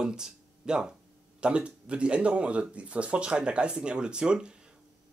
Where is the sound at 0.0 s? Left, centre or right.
Centre.